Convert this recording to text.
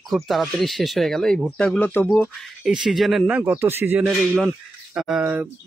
খুব তাড়াতাড়ি শেষ হয়ে গেল। এই ভুট্টাগুলো তবুও এই সিজনের না, গত সিজনের এগুলো।